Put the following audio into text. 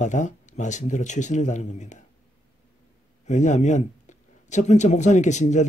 말씀대로 최선을 다하는 겁니다. 왜냐하면 첫 번째 목사님께 신자들.